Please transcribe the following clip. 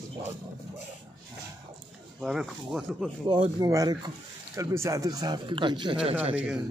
बहुत मुबारक हो। कल भी सादिक साहब के। अच्छा।